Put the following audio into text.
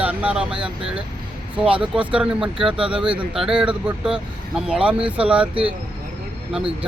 ಅನ್ನ ರಾಮಯ್ಯ ಅಂತೇಳಿ. ಸೊ ಅದಕ್ಕೋಸ್ಕರ ನಿಮ್ಮನ್ನು ಕೇಳ್ತಾ ಇದ್ದೇವೆ, ಇದನ್ನು ತಡೆ ಹಿಡಿದ್ಬಿಟ್ಟು ನಮ್ಮ ಒಳ ಮೀಸಲಾತಿ ನಮಗೆ.